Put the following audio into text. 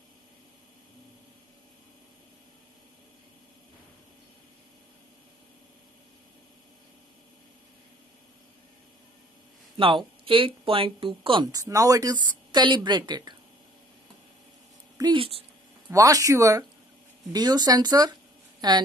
Now 8.2 comes. Now it is calibrated. Please wash your DO sensor and